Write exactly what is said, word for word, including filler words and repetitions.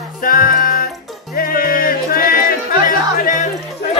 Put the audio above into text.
三，耶，吹，快点，快点。